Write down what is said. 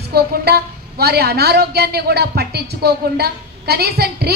వారి అనారోగ్యాన్ని కూడా పట్టించుకోకుండా కనీసం.